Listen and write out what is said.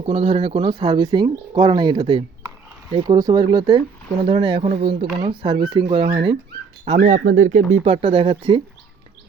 কোনো ধরনের কোনো সার্ভিসিং করা নাই এটাতে। এই ক্রসওভারগুলোতে কোনো ধরনের এখনও পর্যন্ত কোনো সার্ভিসিং করা হয়নি। আমি আপনাদেরকে বি পার্টটা দেখাচ্ছি।